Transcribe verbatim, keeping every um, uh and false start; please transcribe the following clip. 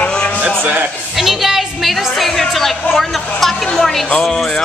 That's Zach. And you guys made us stay here till like four in the fucking morning. Oh, yeah.